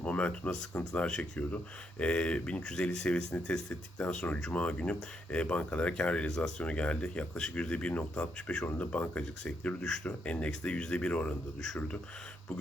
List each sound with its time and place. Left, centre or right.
0.0 s speech: centre